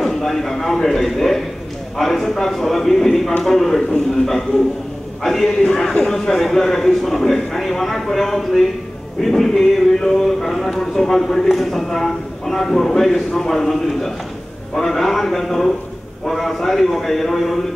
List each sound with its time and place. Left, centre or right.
0.0 s a man's voice: centre